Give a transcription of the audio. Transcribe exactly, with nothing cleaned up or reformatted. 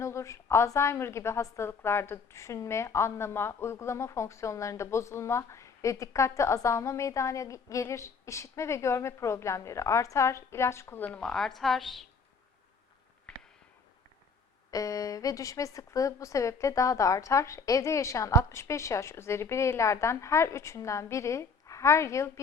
Olur. Alzheimer gibi hastalıklarda düşünme, anlama, uygulama fonksiyonlarında bozulma ve dikkatte azalma meydana gelir. İşitme ve görme problemleri artar, ilaç kullanımı artar. Ee, ve düşme sıklığı bu sebeple daha da artar. Evde yaşayan altmış beş yaş üzeri bireylerden her üçünden biri her yıl